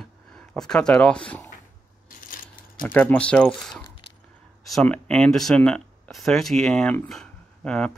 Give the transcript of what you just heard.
I've cut that off. I grabbed myself some Anderson 30 amp.